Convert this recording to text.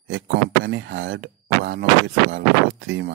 A company hired one of its workers for 3 months.